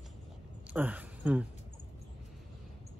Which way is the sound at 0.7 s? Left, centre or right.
Centre.